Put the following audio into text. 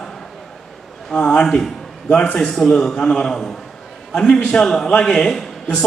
Aunty girls high school గన్నవరంలో అన్ని విషయాలు. అలాగే.